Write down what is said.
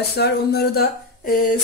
Onları da.